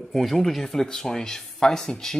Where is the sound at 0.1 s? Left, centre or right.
Centre.